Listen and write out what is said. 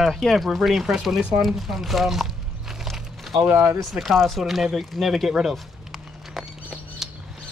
Yeah, we're really impressed with this one. This one's this is the car I sort of never, never get rid of.